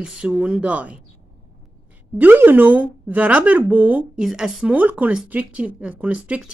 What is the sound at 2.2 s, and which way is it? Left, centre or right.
A woman's voice, centre.